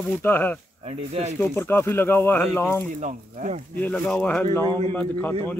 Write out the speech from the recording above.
बूटा है, इसके ऊपर काफी लगा हुआ है लौंग, ये लगा हुआ है लौंग, मैं दिखाता हूँ।